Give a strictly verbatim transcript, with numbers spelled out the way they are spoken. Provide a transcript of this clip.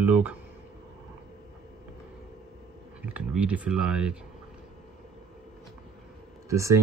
Look. You can read if you like. The same.